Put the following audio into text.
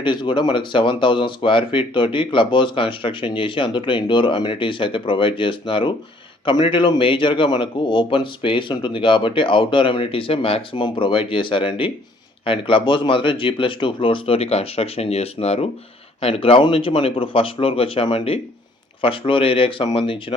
Amenities కూడా మనకు 7,000 square feet తోటి club house construction చేసి అందులో ఇండోర్ అమ్యూనిటీస్ అయితే ప్రొవైడ్ చేస్తున్నారు. కమ్యూనిటీలో మేజర్గా మనకు ఓపెన్ స్పేస్ ఉంటుంది కాబట్టి అవుట్డోర్ అమ్యూనిటీసే మ్యాక్సిమం ప్రొవైడ్ చేశారండి. And club house మాత్రం G+2 floors తోటి కన్స్ట్రక్షన్ చేస్తున్నారు. అండ్ గ్రౌండ్ నుంచి మనం ఇప్పుడు ఫస్ట్ ఫ్లోర్కి వచ్చామండి. ఫస్ట్ ఫ్లోర్ ఏరియాకి సంబంధించిన.